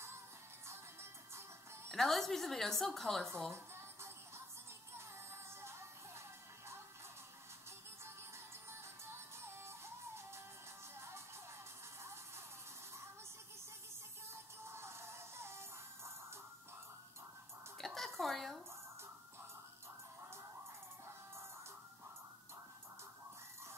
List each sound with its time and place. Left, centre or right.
1.9 s a woman's voice: centre
3.5 s music: right
5.6 s music: right
8.6 s music: right
14.7 s music: right
17.7 s a sound: centre